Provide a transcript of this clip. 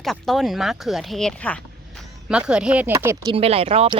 กับต้นมะเขือเทศค่ะ มะเขือเทศเนี่ยเก็บกินไปหลายรอบ